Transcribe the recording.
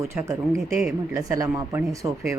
पोछा करून घेते. म्हटलं चला मग आपण हे सोफे.